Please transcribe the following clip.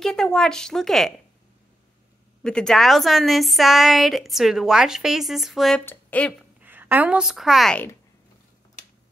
Get the watch, look at. With the dials on this side, so the watch face is flipped. I almost cried.